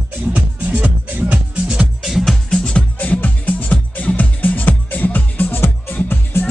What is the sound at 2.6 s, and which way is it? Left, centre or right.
Music, left.